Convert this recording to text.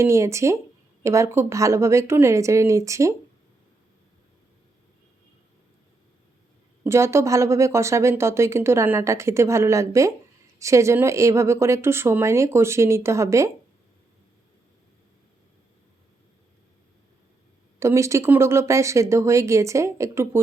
নিয়েছি। এবার খুব ভালোভাবে একটু নেড়েচেড়ে নিচ্ছি। যত ভালোভাবে কষাবেন ততই কিন্তু রান্নাটা খেতে ভালো লাগবে, সেজন্য এইভাবে করে একটু সময় নিয়ে কষিয়ে নিতে হবে। তো মিষ্টি কুমড়োগুলো প্রায় সেদ্ধ হয়ে গিয়েছে, একটু।